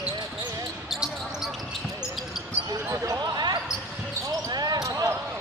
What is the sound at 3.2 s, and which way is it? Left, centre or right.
Basketball bounce, right.